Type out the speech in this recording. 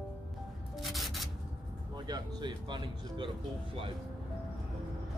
I go up and see if Bunnings have got a bull float.